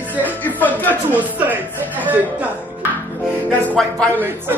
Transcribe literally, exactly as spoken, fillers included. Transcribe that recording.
If I got you on sight, they die. That's quite violent.